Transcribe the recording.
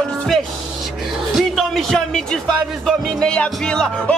Desfecho. Então me chame de Fives, dominei a vila.